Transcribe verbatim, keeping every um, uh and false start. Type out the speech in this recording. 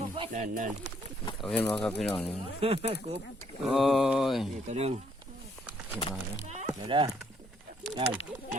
นั่นนั่น เอาเห็นบ่ครับพี่น้องนี่ กบ โอ้ย นี่ตัวหนึง ขึ้นมาแล้ว เดี๋ยวนะนั่น